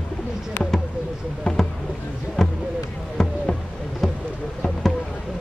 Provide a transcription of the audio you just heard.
Nici celelalte nu sunt neglijate, ele sunt mai, exact debutante. Acum.